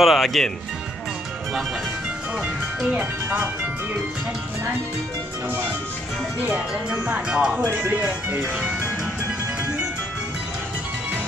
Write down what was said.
Again. Lovely. Oh, iya. Oh, you naman. Iya, naman. Oh, Put it here.